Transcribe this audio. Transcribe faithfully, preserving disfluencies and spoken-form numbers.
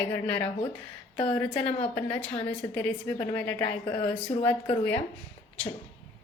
करणार आहोत. तर चला मग आपण ना छान असं ते रेसिपी बनवायला ट्राय सुरुवात करूया. चलो.